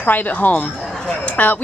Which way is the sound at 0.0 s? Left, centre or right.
Left.